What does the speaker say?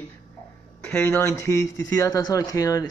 Canine teeth. Do you see that? That's not a canine.